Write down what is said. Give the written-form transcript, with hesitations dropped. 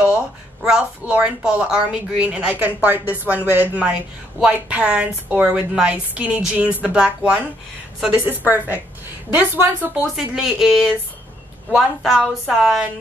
Ralph Lauren Polo Army Green, and I can part this one with my white pants or with my skinny jeans, the black one. So this is perfect. This one supposedly is 1,000.